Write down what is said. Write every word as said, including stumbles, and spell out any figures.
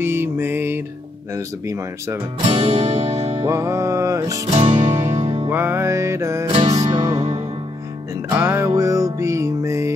Be made. Then there's the B minor seven. Oh, wash me white as snow, and I will be made.